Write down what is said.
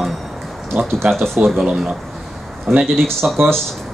Adtuk át a forgalomnak. A negyedik szakasz.